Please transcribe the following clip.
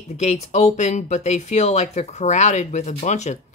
The gates open, but they feel like they're crowded with a bunch of